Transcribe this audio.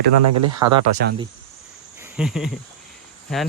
പറ്റുന്നുണ്ടെങ്കിൽ അതാട്ടോ ശാന്തി. ഞാൻ.